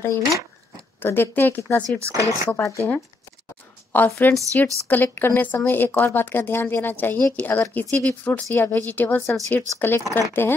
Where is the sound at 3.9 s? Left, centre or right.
Left.